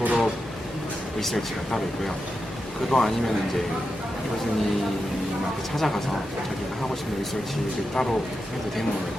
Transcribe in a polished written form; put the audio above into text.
졸업 리서치가 따로 있고요. 그거 아니면 이제 교수님한테 찾아가서 자기가 하고 싶은 리서치를 따로 해도 되는 거예요.